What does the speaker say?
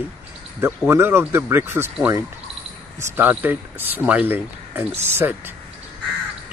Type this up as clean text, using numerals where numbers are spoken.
The owner of the breakfast point started smiling and said,